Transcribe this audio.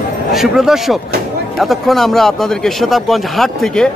সুপ্রিয় দর্শক, এতক্ষণ আমরা আপনাদেরকে সেতাবগঞ্জ হাট থেকে